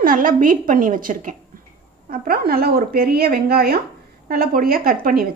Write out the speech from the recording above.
நல்லா பீட் பண்ணி வச்சுருக்கேன். அப்புறம் நல்லா ஒரு பெரிய வெங்காயம் நல்லா பொடியாக கட் பண்ணி வச்சு.